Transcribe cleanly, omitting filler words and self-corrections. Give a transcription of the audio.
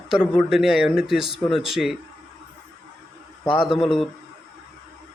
అత్తరు బుడ్డిని అవన్నీ తీసుకొని వచ్చి పాదములు.